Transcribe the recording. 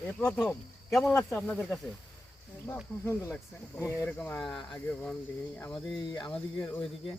এই প্রথম। কেমন লাগছে আপনাদের কাছে? খুব সুন্দর লাগছে। এরকম আগে কখন দেখিনি। আমাদের ওইদিকে।